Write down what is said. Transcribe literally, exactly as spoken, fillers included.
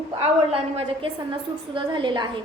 खूप आवडला आणि माझ्या केसांना सूटसुद्धा झालेला आहे.